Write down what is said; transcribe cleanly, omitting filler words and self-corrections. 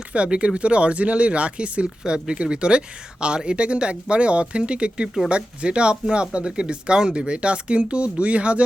ফ্যাব্রিকের ভিতরে, অরিজিনালি রাখি সিল্ক ফ্যাব্রিকের ভিতরে। আর এটা কিন্তু একবারে অথেন্টিক একটি প্রোডাক্ট, যেটা আপনাদেরকে ডিসকাউন্ট দিবে। এটা আজ কিন্তু 2000।